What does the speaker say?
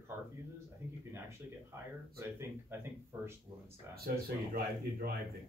Car fuses, I think you can actually get higher, but I think first limits that. So you drive the